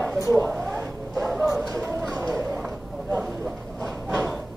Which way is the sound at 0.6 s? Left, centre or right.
Centre.